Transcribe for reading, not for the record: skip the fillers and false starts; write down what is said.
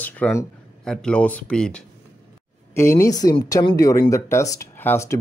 Run at low speed. Any symptom during the test has to